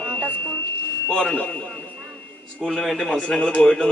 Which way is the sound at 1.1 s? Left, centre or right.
Centre.